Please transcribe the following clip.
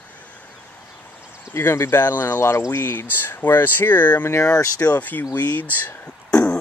You're going to be battling a lot of weeds. Whereas here, I mean, there are still a few weeds.